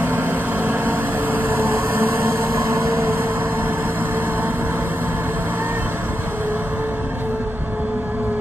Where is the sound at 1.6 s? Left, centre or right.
Right.